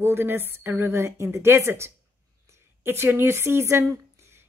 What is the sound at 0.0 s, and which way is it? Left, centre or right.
A woman's voice, right.